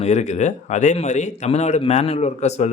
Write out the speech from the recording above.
இருக்குது. அதே மாதிரி தமிழ்நாடு மேனுவல் ஒர்க்கர்ஸ்.